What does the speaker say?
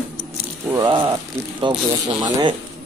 পূৰা tip top হৈ আছে মানে।